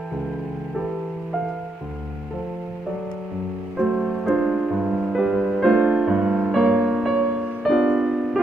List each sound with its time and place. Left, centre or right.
3.7 s music: centre
4.2 s music: centre
6.5 s music: centre
7.8 s music: centre